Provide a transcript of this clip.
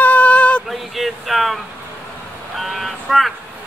Playing against France.